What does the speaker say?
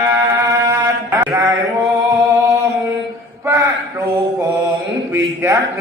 หลายวง ประตู๋โขงปี้จัก